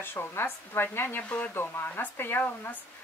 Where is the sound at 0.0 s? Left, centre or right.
Left.